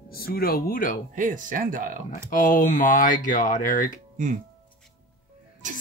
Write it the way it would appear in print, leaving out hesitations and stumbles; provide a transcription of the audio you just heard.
Sudowoodo. Hey, a Sandile. Oh my god, Eric.